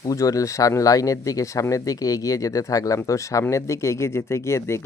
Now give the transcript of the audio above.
পুজোর লাইনের দিকে সামনের দিকে এগিয়ে যেতে থাকলাম। তো সামনের দিকে এগিয়ে যেতে গিয়ে।